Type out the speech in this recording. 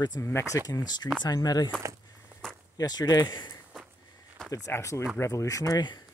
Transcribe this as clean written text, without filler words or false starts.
It's Mexican street sign meta yesterday. That's absolutely revolutionary.